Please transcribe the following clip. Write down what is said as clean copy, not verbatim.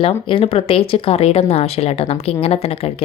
ഇതിന് പ്രത്യേകിച്ച് കറിയുടെ ഒന്നും ആവശ്യമില്ല കേട്ടോ, നമുക്ക് ഇങ്ങനെ തന്നെ കഴിക്കാം.